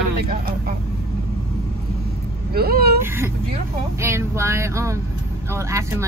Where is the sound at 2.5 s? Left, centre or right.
Right.